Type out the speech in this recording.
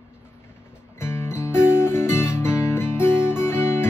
(no speech)